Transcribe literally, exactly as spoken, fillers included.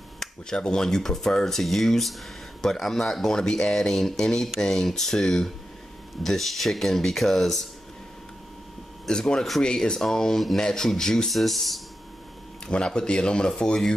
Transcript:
whichever one you prefer to use. But I'm not going to be adding anything to this chicken because it's going to create its own natural juices when I put the aluminum foil.